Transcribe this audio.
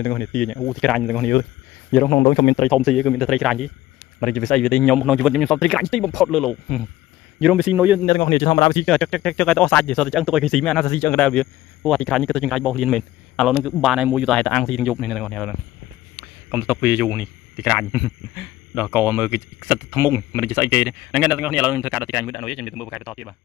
ទាំងនេះទាញអូទីក្រាញ់ទាំងនេះអើយយល់ក្នុងដងខ្ញុំមានត្រីធំស៊ីគឺមានតែត្រីក្រាញ់ទេមិនជាស្អីវាទេខ្ញុំក្នុងជីវិតខ្ញុំសល់ត្រីក្រាញ់ទីបំផុតលើលោកយល់វាស៊ីនុយអ្នកទាំងគ្នាជាធម្មតាវាស៊ីចឹកចឹកចឹកចឹកឲ្យទៅអស់សាច់ទេសតឆ្អឹងទុកឲ្យគេស៊ីមែនអាណាស៊ីឆ្អឹងកដែលវាពួកអាទីក្រាញ់នេះគឺទៅចង្រៃបោះលៀនមែនឥឡូវហ្នឹងគឺបានហើយមួយយូរតែអាំងស៊ីទាំងយប់នេះអ្នកទាំងគ្នាឥឡូវហ្នឹងកុំទុកវាយូរនេះទីក្រាញ់ដល់កមើលគឺសិតថ្មងមិនជាស្អីគេទេហ្នឹងអ្នកទាំងគ្នាឥឡូវខ្ញុំធ្វើការដល់ទីក្រាញ់មួយដាក់នុយខ្ញុំទៅមើលបកាយបន្តទៀតបាទ។